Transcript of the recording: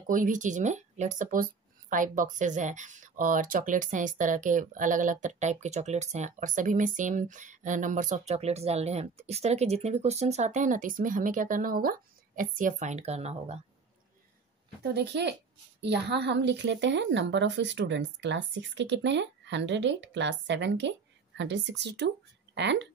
कोई भी चीज़ में, let suppose 5 boxes हैं और चॉकलेट्स हैं, इस तरह के अलग अलग टाइप के चॉकलेट्स हैं और सभी में same numbers of chocolates डालने हैं। तो इस तरह के जितने भी क्वेश्चंस आते हैं ना, तो इसमें हमें क्या करना होगा, HCF find करना होगा। तो देखिए यहाँ हम लिख लेते हैं number of students, class 6 के कितने हैं 108, क्लास 7 के 162 एंड।